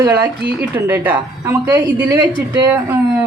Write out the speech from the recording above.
കളാക്കി ഇട്ടുണ്ട് കേട്ടോ. നമുക്ക് ഇതിൽ വെച്ചിട്ട്.